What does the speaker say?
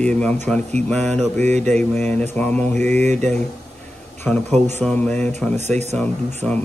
Yeah, man, I'm trying to keep mine up every day, man. That's why I'm on here every day. Trying to post something, man. Trying to say something, do something.